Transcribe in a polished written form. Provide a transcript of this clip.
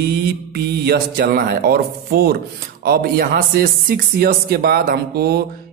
3PS चलना है और 4। अब यहाँ से 6S के बाद हमको